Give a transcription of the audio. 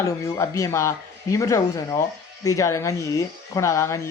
လိုမျိုးအပြင်မှာမီးမထွက်ဘူးဆိုရင်တော့သေချာတယ်ငါညီခုနကငါညီ။